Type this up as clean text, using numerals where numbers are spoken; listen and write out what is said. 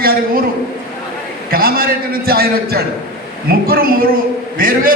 గారి ఊరు కామారెడ్డి నుంచి ఆయన వచ్చాడు. ముగ్గురు మూడు వేరువేరు.